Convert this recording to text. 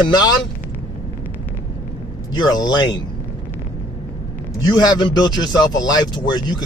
Non, you're a lame. You haven't built yourself a life to where you could